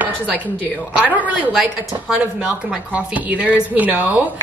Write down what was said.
Much as I can do. I don't really like a ton of milk in my coffee either, as we know.